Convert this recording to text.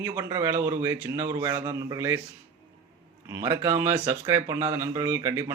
நீங்கள் பண்ணுற வேலை ஒரு சின்ன ஒரு வேலை தான் நண்பர்களே. மறக்காமல் சப்ஸ்கிரைப் பண்ணாத நண்பர்கள் கண்டிப்பாக.